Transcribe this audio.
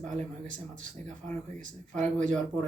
আলেম হয়ে গেছে, মাদ্রাসা থেকে ফারাক হয়ে গেছে। ফারাক হয়ে যাওয়ার পরে।